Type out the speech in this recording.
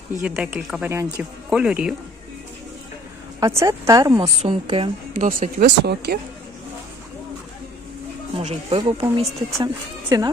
Є декілька варіантів кольорів. А це термосумки, досить високі. Може, й пиво поміститься. Ціна.